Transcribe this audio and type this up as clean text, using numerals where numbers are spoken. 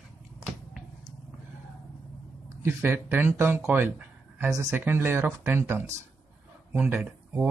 If a 10-turn coil has a second layer of 10 turns wounded.